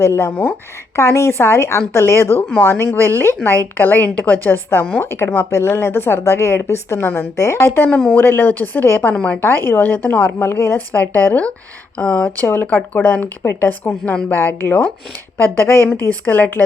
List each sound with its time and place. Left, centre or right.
0.0 s speech: left
7.9 s a woman's voice: centre
8.1 s speech: left
9.1 s a woman's voice: centre
9.4 s speech: left
15.9 s speech: left